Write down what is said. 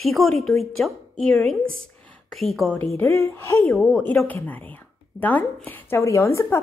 귀걸이도 있죠? Earrings. 귀걸이를 해요. 이렇게 말해요. Done. 자, 우리 연습.